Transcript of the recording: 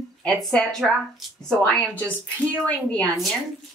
etc. So I am just peeling the onion.